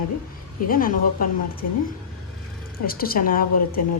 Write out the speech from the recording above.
ನೋಡಿ, ಈಗ ನಾನು ಓಪನ್ ಮಾಡ್ತೀನಿ. ಎಷ್ಟು ಚೆನ್ನಾಗಿ ಬರುತ್ತೆ ನೋಡಿ.